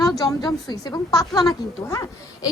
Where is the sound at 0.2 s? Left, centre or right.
Centre.